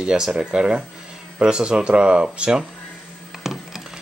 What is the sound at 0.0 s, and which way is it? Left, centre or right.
Speech, centre.